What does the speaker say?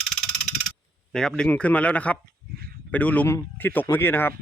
นะครับดึงขึ้นมาแล้วนะครับ ไปดูหลุมที่ตกเมื่อกี้นะครับ